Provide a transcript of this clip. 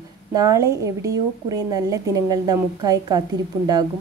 നാളെ എവിടെയോ കുറെ നല്ല ദിനങ്ങൾ നമുക്കായി കാത്തിരിപ്പുണ്ടാകും.